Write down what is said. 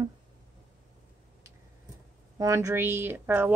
Laundry,